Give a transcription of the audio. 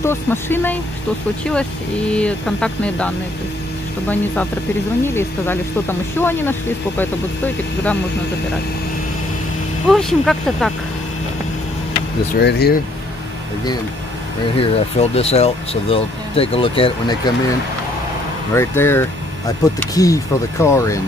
Что с машиной, что случилось и контактные данные. То есть, чтобы они завтра перезвонили и сказали, что там еще они нашли, сколько это будет стоить и когда можно забирать. В общем, как-то так. This right here, again, right here, I filled this out so they'll take a look at it when they come in. Right there, I put the key for the car in.